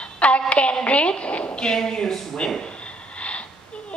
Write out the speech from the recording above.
I can read. Can you swim?